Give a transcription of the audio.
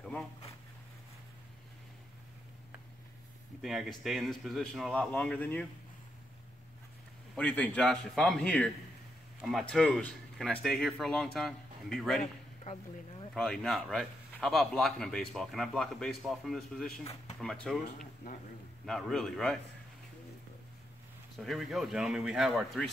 Come on. You think I can stay in this position a lot longer than you? What do you think, Josh? If I'm here on my toes, can I stay here for a long time and be ready? Probably not. Probably not, right? How about blocking a baseball? Can I block a baseball from this position? From my toes? Not really. Not really, right? So here we go, gentlemen. We have our three